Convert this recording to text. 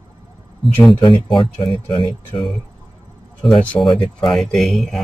June 24, 2022. So that's already Friday.